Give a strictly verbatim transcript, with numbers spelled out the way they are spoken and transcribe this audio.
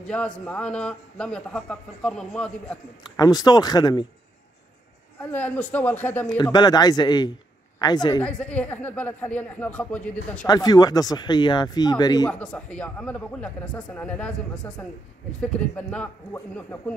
إنجاز معانا لم يتحقق في القرن الماضي بأكمله. على المستوى الخدمي، المستوى الخدمي البلد عايزه إيه؟ عايزه إيه؟ عايزه إيه؟ إحنا البلد حاليا إحنا الخطوة الجديدة ان شاء الله. هل في وحده صحية؟ في بريء؟ آه في وحده صحية، اما أنا بقول لك أنا أساسا أنا لازم أساسا الفكر البناء هو انه إحنا كنا.